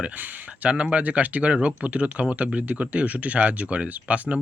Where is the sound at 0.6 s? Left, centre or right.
Right.